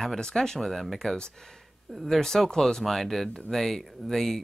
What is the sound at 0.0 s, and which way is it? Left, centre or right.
Speech, centre.